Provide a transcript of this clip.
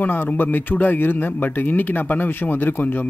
நான் ரொம்ப மெச்சூர்டாக இருந்தேன். பட் இன்றைக்கி நான் பண்ண விஷயம் வந்துட்டு கொஞ்சம்.